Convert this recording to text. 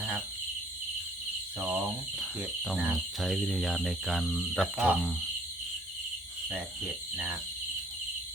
นะครับ27 ต้อง นะครับ ใช้วิทยาในการรับชม 87นะครับ